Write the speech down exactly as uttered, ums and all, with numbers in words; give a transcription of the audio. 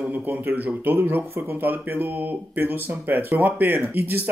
No controle do jogo. Todo o jogo foi controlado pelo, pelo Saint Petersburg. Foi uma pena. E destacar